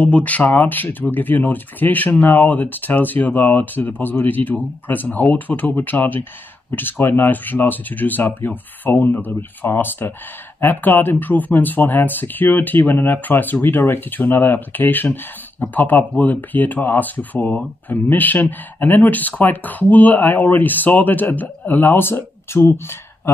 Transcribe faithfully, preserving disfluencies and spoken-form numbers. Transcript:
Turbocharge, it will give you a notification now that tells you about the possibility to press and hold for turbocharging, which is quite nice, which allows you to juice up your phone a little bit faster. AppGuard improvements for enhanced security. When an app tries to redirect you to another application, a pop-up will appear to ask you for permission. And then, which is quite cool, I already saw that it allows to